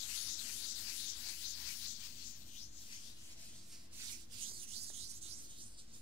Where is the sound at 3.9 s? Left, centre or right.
Right.